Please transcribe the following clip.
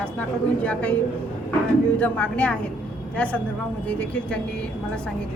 शासनाकडून ज्या काही विविध मागण्या आहेत, त्या संदर्भामध्ये देखील त्यांनी मला सांगितले.